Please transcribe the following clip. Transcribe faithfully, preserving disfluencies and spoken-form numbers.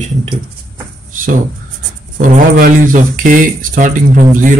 Two. So for all values of k starting from zero.